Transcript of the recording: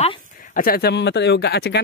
अच्छा, मतलब एगो अच्छा गाना।